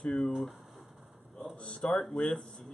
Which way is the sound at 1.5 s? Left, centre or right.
Left.